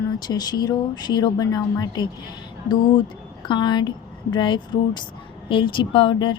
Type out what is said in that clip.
છે શીરો. શીરો બનાવવા માટે દૂધ, ખાંડ, ડ્રાય ફ્રૂટ્સ, એલચી પાવડર.